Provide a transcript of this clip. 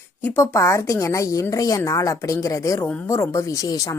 இப்போ பார்த்தீங்கன்னா இன்றைய நாள் அப்படிங்கிறது ரொம்ப ரொம்ப விசேஷம்.